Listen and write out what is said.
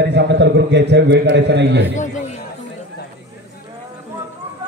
सामना चालू करून घ्यायचा, वेळ काढायचा नाहीये.